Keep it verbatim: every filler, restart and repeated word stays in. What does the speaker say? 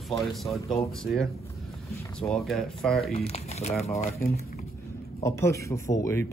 Fireside dogs here. So I'll get thirty for them, I reckon. I'll push for forty.